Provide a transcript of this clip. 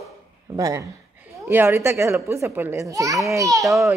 Vaya. Y ahorita que se lo puse, pues le enseñé y todo.